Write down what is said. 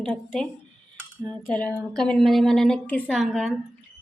टाकते. तर कमेंटमध्ये मला नक्की सांगा.